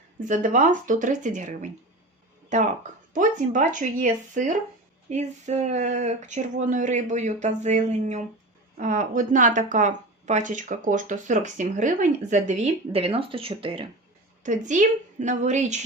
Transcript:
За два 130 гривень. Так, потім бачу, є сир із червоною рибою та зеленню. Одна така пачечка коштує 47 гривень, за дві 94. Тоді новорічні.